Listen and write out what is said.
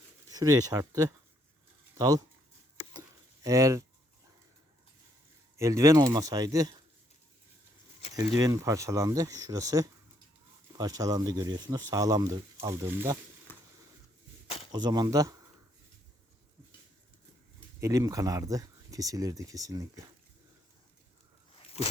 Şuraya çarptı dal. Eğer eldiven olmasaydı eldiven parçalandı. Şurası parçalandı, görüyorsunuz. Sağlamdı aldığımda. O zaman da elim kanardı. Kesilirdi kesinlikle.